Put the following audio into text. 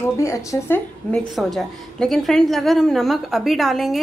वो भी अच्छे से मिक्स हो जाए। लेकिन फ्रेंड्स, अगर हम नमक अभी डालेंगे।